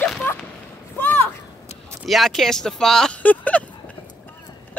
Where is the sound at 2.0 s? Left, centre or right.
Centre.